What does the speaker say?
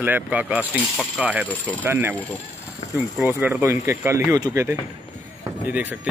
Slab का casting पक्का है दोस्तों, डन है वो तो, क्यों क्रॉस गर्डर तो इनके कल ही हो चुके थे। ये देख सकते।